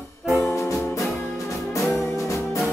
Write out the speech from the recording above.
(no speech)